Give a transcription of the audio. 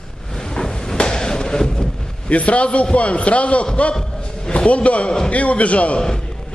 И сразу уходим, сразу хоп, ундо, и убежал.